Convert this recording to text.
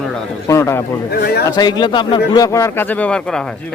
15 টাকা পড়বে। আচ্ছা, এগুলো তো আপনার গুঁড়া করার কাজে ব্যবহার করা হয়।